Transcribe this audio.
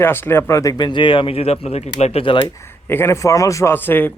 আসলে আপনারা দেখবেন যে আমি যদি আপনাদেরকে লাইটটা জ্বালাই, এখানে ফর্মাল শু আছে।